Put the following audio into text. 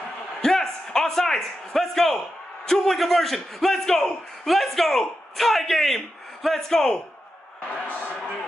Yes! Offsides! Let's go! 2-point conversion! Let's go! Let's go! Tie game! Let's go!